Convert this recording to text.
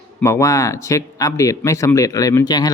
บอกว่าเช็คอัปเดตไม่สำเร็จอะไรมันแจ้งให้